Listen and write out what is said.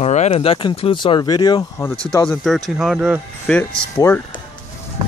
Alright, and that concludes our video on the 2013 Honda Fit Sport.